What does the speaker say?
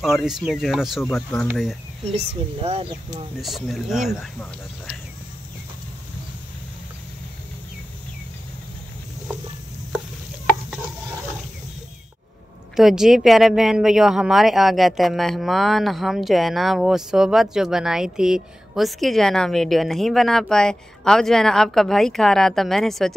और इसमें जो है ना सोबत बन रही है। बिस्मिल्लाहिर्रहमानिर्रहीम। तो जी प्यारे बहन भैया, हमारे आ गए थे मेहमान। हम जो है ना वो सोबत जो बनाई थी उसकी जो है ना वीडियो नहीं बना पाए। अब जो है ना आपका भाई खा रहा था, मैंने सोचा।